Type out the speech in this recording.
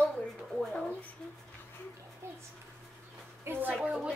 Colored oil. It's like oil.